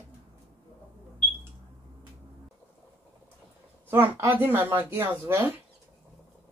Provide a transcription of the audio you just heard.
So I'm adding my Maggi as well.